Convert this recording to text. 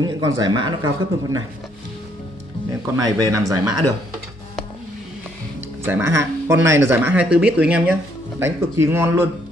Những con giải mã nó cao cấp hơn con này. Nên con này về làm giải mã được. Giải mã hạ, con này là giải mã 24 bit rồi anh em nhé. Đánh cực kỳ ngon luôn.